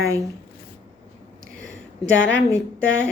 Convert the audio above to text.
যারা মিথ্যা।